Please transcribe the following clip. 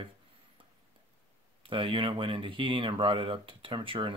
The unit went into heating and brought it up to temperature, and